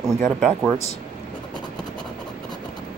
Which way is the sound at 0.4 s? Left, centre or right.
Centre.